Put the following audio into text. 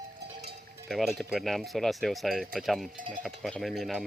แต่ว่าเราจะเปิดน้ำโซลาร์เซลล์ใส่ประจำนะครับ ก็ทำให้มีน้ำ